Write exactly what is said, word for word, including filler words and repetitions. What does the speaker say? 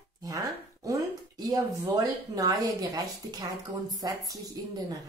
Ja, und ihr wollt neue Gerechtigkeit grundsätzlich in den